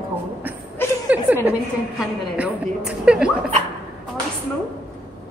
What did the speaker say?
Cold. I spent winter in Canada and I loved it. What? All the snow?